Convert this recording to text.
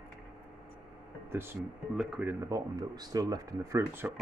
There's some liquid in the bottom that was still left in the fruit, so